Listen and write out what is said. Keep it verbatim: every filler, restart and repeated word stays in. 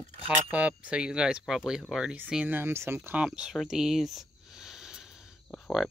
Pop-up, so you guys probably have already seen them. Some comps for these before I